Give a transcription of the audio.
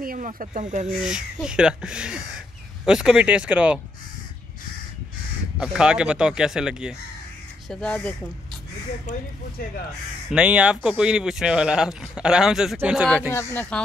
ख़त्म करनी है। उसको भी टेस्ट करवाओ, अब खा के बताओ कैसे लगी है। शहजाद देखो। मुझे कोई नहीं पूछेगा। नहीं, आपको कोई नहीं पूछने वाला, आप आराम से सुकून से बैठे। अपने।